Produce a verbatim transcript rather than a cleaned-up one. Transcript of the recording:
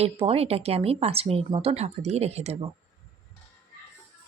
এরপর এটাকে আমি পাঁচ মিনিট মতো ঢাকা দিয়ে রেখে দেবো।